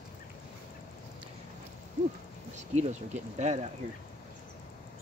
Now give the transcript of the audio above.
Whew, mosquitoes are getting bad out here.